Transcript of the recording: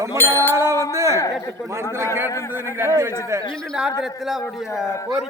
ரொம்ப நாளா வந்து மனசுல கேட்டிருந்தது நீங்க நடத்தி வச்சுட்டேன். இன்று நாரதத்தில் அவருடைய கோரிக்கை.